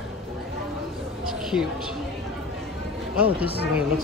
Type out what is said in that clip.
It's cute. Oh, this is what it looks